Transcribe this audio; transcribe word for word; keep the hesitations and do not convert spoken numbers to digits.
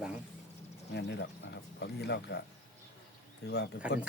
หลัง แม่นนี่ดอกนะครับพอลี่เราก็ ถือว่าเป็นคน